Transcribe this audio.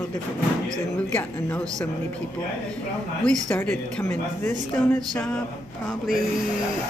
Different ones, and we've gotten to know so many people. We started coming to this donut shop probably